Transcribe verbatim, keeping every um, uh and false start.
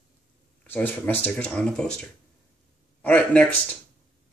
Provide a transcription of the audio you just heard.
'Cause I always put my stickers on the poster. All right, next.